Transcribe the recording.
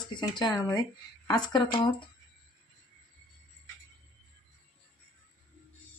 Kitchen चॅनलमध्ये आज करत आहोत.